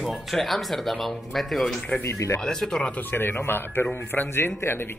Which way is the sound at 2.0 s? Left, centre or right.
Left.